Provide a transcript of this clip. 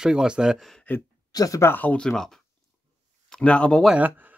Streetwise there, it just about holds him up. Now, I'm aware